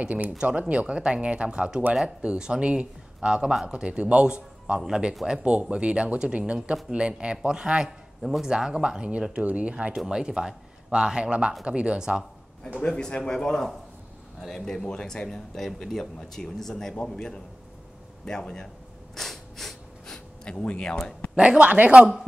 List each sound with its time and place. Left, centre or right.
0.0 s speech: right
9.9 s speech: centre
12.8 s speech: centre
19.1 s snort: centre
20.4 s speech: left
21.4 s speech: right